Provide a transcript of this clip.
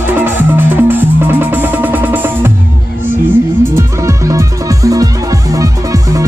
(no speech)